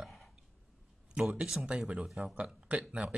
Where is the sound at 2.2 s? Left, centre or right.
Right.